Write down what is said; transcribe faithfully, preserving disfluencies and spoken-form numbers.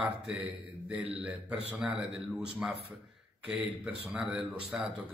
Parte del personale dell'U S M A F, che è il personale dello Stato.